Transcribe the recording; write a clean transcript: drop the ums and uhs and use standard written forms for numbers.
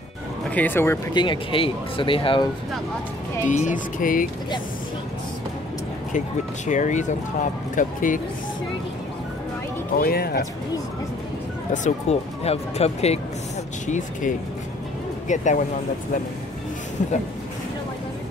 Okay, so we're picking a cake. So they have these cakes, cake with cherries on top, cupcakes. Oh yeah, that's so cool. They have cupcakes, have cheesecake. Get that one on, that's lemon.